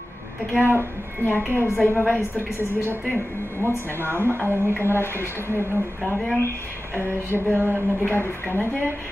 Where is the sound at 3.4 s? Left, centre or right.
Right.